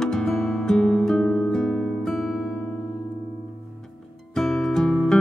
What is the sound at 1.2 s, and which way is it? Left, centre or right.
Music, left.